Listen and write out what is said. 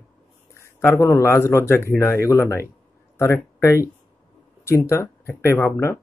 তার কোনো লাজ লজ্জা ঘৃণা এগুলো নাই। তার একটাই চিন্তা, একটাই ভাবনা।